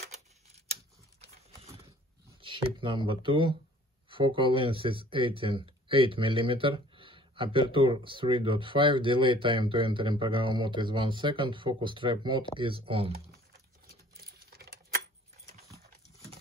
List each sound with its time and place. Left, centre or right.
2.2 s speech: centre
14.5 s typing: right